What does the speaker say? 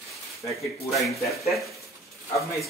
Packet पूरा intact है। अब मैं इस